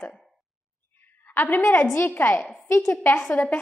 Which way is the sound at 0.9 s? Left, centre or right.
Left.